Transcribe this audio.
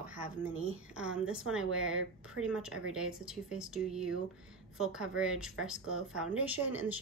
Have many. This one I wear pretty much every day. It's a Too Faced Dew You Full Coverage Fresh Glow Foundation in the